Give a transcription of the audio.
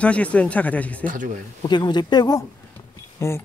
하시겠어요? 차 가져가시겠어요? 가져가요. 오케이, 그럼 이제 빼고. 예.